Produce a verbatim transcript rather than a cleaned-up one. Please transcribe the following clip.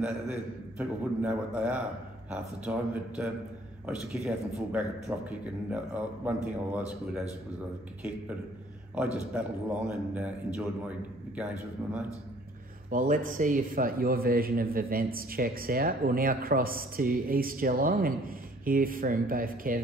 The, the people wouldn't know what they are half the time, but um, I used to kick out from full back, a drop kick, and uh, one thing I was good as was I could kick, but I just battled along and uh, enjoyed my games with my mates. Well, let's see if uh, your version of events checks out. We'll now cross to East Geelong and hear from both Kev.